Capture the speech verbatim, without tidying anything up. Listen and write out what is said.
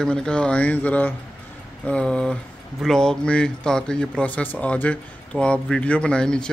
मैंने कहा आएँ ज़रा व्लॉग में ताकि ये प्रोसेस आ जाए, तो आप वीडियो बनाएं नीचे।